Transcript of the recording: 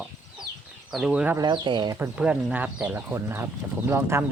ก็ดูนะครับแล้วแต่เพื่อนๆนะครับ แต่ละคนนะครับแต่ผมลองทำ